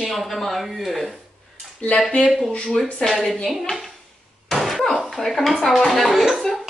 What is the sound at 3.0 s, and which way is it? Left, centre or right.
Speech, centre.